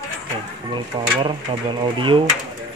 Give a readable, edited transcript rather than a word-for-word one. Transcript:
Oke, kabel power, kabel audio.